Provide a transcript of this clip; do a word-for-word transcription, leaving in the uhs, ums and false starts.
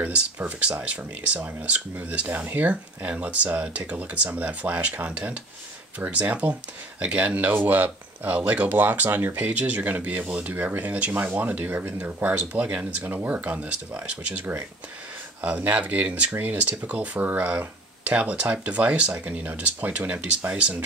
This is perfect size for me. So I'm gonna move this down here, and let's uh, take a look at some of that Flash content. For example, again, no uh, uh, Lego blocks on your pages. You're gonna be able to do everything that you might wanna do. Everything that requires a plugin is gonna work on this device, which is great. Uh, navigating the screen is typical for a tablet type device. I can, you know, just point to an empty space and